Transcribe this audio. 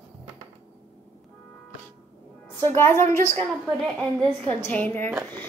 So guys, I'm just gonna put it in this container.